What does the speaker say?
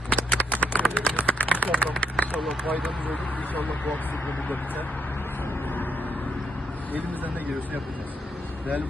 Teşekkür ederim. İnşallah, inşallah faydamız olur. İnşallah bu haksızlık da burada biter. Elimizden ne geliyorsa yapacağız. Değerli